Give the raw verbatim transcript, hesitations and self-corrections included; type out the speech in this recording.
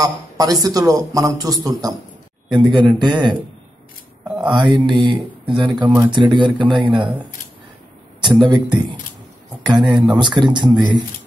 పరిస్థితుల్లో మనం చూస్తుంటాం. ఎందుకనంటే ఆయన్ని నిజానికి అమ్మ అచ్చిరెడ్డి గారి కన్నా ఆయన చిన్న వ్యక్తి, కానీ ఆయన నమస్కరించింది.